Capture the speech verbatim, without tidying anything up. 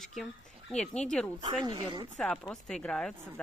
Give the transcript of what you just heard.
Нет, не дерутся, не дерутся, а просто играются, да.